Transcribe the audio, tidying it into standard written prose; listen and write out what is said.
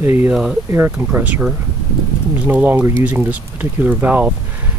A air compressor. Is no longer using this particular valve.